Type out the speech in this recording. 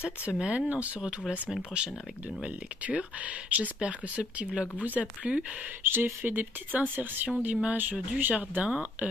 Cette semaine, on se retrouve la semaine prochaine avec de nouvelles lectures. J'espère que ce petit vlog vous a plu. J'ai fait des petites insertions d'images du jardin.